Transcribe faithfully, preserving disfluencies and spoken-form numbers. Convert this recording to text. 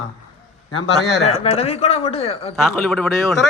ഞാൻ പറഞ്ഞുതരാം. വെടവിക്കൂടെ അങ്ങോട്ട്. താക്കോൽ ഇവിടെ ഇവിടെയോ ഉണ്ട്.